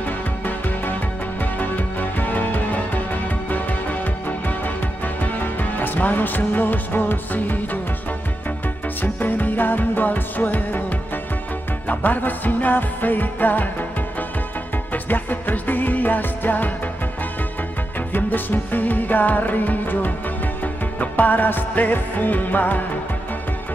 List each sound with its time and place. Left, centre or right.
1.4 s music: left
9.0 s music: left
14.9 s music: left
18.1 s music: left